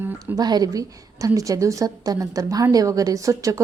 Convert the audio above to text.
बाहेर बी थंडीच्या दिवसात. त्यानंतर भांडे वगैरे स्वच्छ.